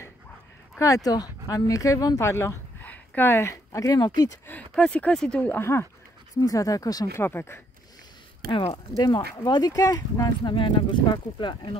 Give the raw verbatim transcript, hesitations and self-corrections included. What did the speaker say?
Kaj je to? A mi je kaj ven padlo? Kaj je? A gremo pit? Kaj si, kaj si tu? Aha, sem mislila, da je kakšen klopek. Evo, dajmo vodike. Danes nam je ena gospa kupila eno.